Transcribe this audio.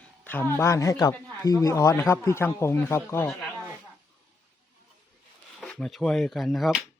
ทำบ้านให้กับพี่วีออสนะครับ พี่ช่างพงนะครับก็ มาช่วยกันนะครับ